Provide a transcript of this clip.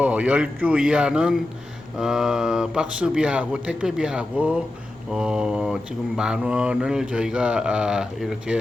10주 이하는 박스비하고 택배비하고 지금 10,000원을 저희가 이렇게.